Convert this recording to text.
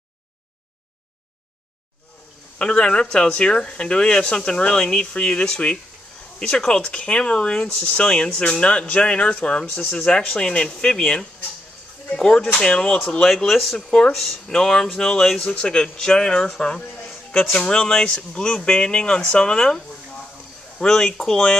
Underground Reptiles here, and do we have something really neat for you this week. These are called Cameroon Caecilians. They're not giant earthworms. This is actually an amphibian. Gorgeous animal. It's legless, of course. No arms, no legs. Looks like a giant earthworm. Got some real nice blue banding on some of them. Really cool animal.